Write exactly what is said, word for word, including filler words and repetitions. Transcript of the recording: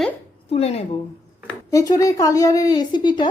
তুলে নেব। এঁচোড়ের কালিয়ারের রেসিপিটা।